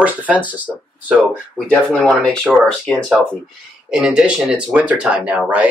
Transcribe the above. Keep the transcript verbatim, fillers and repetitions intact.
First defense system. So we definitely want to make sure our skin's healthy. In addition, it's wintertime now, right?